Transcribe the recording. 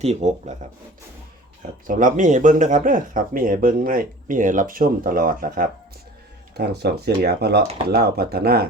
ที่6แล้วครับ ครับสำหรับมีให้เบิ่งนะครับเด้อครับมีให้เบิ่งไม่มีให้รับชมตลอดนะครับ ทางสองเสียงยาพะเลาะลาวพัฒนา